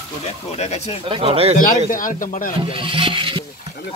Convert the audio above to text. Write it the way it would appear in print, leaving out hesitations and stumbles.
আরেকটা।